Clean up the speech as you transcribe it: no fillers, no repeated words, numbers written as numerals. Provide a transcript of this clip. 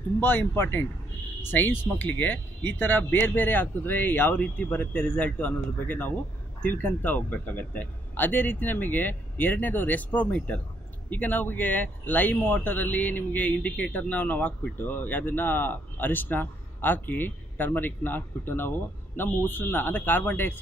ತುಂಬ important science ಮಕ್ಕಳಿಗೆ. ಈ ಥರ ಬೇರೆ ಬೇರೆ ಹಾಕಿದ್ರೆ ಯಾವ ರೀತಿ ಬರುತ್ತೆ ರಿಸಲ್ಟು ಅನ್ನೋದ್ರ ಬಗ್ಗೆ ನಾವು ತಿಳ್ಕೊಂತ ಹೋಗ್ಬೇಕಾಗತ್ತೆ. ಅದೇ ರೀತಿ ನಮಗೆ ಎರಡನೇದು ರೆಸ್ಪ್ರೋಮೀಟರ್. ಈಗ ನಮಗೆ ಲೈಮ್ ವಾಟರಲ್ಲಿ ನಿಮಗೆ ಇಂಡಿಕೇಟರ್ನ ನಾವು ಹಾಕ್ಬಿಟ್ಟು ಅದನ್ನು ಅರಿಶಿನ ಹಾಕಿ ಟರ್ಮರಿಕ್ನ ಹಾಕ್ಬಿಟ್ಟು ನಾವು ನಮ್ಮ ಉಸಿರನ್ನ ಅಂದರೆ ಕಾರ್ಬನ್.